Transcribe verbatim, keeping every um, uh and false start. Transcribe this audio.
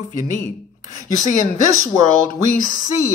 You need. You see, in this world, we see